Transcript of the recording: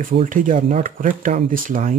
If voltage are not correct on this line,